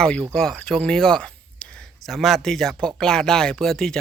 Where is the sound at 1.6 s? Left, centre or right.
Centre.